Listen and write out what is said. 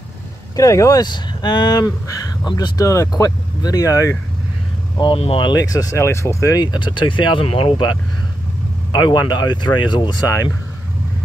G'day guys, I'm just doing a quick video on my Lexus LS430. It's a 2000 model, but 01 to 03 is all the same.